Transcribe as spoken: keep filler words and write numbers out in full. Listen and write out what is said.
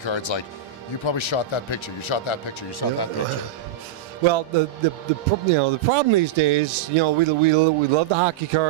Cards like, you probably shot that picture, you shot that picture, you shot that picture. Well, the, the, the you know, the problem these days, you know, we, we, we love the hockey cards.